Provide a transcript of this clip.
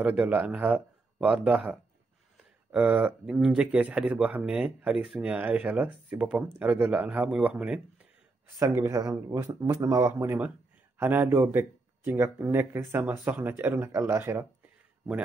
Radiyallahu anha wa ardaha. Ñu njëkkee si xadis boo xam ne xadis suñu Aïcha la si boppam radiyallahu anha, muy wax mu ne sang bi sax mës na maa wax mu ne ma: xanaa doo bég ci nga nekk sama soxna ci àdduna ak àllaaxira? Mu ne.